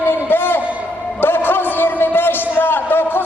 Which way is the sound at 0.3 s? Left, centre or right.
Left.